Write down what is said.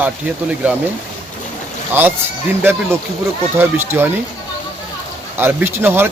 আটিয়াতলী গ্রামে আজ দিনব্যাপী লক্ষ্মীপুরে কোথাও বৃষ্টি হয়নি। আর বৃষ্টি না হওয়ার